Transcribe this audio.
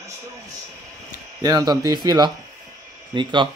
Dia nonton TV loh, Niko.